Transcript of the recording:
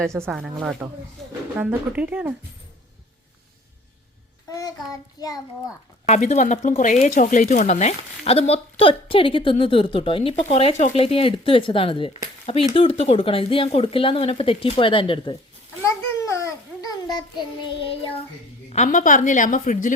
വെച്ച സാധനങ്ങളാട്ടോ. നന്ദക്കുട്ടിയുടെയാണ്. അബിത് വന്നപ്പോഴും കുറേ ചോക്ലേറ്റ് കൊണ്ടുവന്നേ. അത് മൊത്തം ഒറ്റയടിക്ക് തിന്ന് തീർത്തു കേട്ടോ. ഇനിയിപ്പോൾ കുറേ ചോക്ലേറ്റ് ഞാൻ എടുത്തു വെച്ചതാണിത്. അപ്പോൾ ഇതും എടുത്ത് കൊടുക്കണം. ഇത് ഞാൻ കൊടുക്കില്ല എന്ന് പറഞ്ഞപ്പോൾ തെറ്റിപ്പോയതാ എന്റെ അടുത്ത്. അമ്മ പറഞ്ഞില്ലേ, അമ്മ ഫ്രിഡ്ജിൽ.